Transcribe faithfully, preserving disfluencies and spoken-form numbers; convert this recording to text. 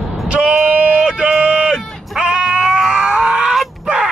Jordan! Ah!